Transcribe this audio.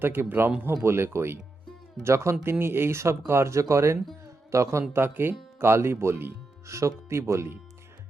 তাকে ব্রহ্ম বলে কই। যখন তিনি এই সব কার্য করেন তখন তাকে কালী বলি, শক্তি বলি।